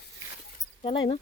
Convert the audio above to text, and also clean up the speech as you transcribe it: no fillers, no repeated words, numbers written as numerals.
त्याला आहे ना.